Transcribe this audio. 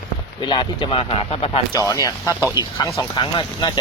เวลาที่จะมาหาท่านประธานจ๋อเนี่ยถ้าตกอีกครั้งสองครั้งน่าจะ